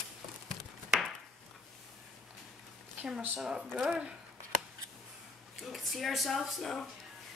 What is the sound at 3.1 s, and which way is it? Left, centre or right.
Speech, centre.